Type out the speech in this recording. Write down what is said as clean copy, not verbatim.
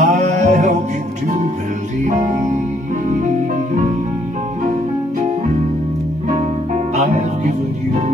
I hope you do believe I've given you.